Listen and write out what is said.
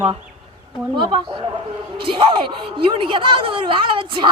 போப்பா. டேய், இவனுக்கு ஏதாவது ஒரு வேலை வச்சா.